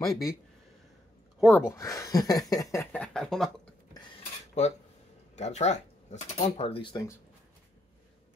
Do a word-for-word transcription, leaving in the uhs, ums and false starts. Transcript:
Might be horrible. I don't know. But gotta try. That's the fun part of these things.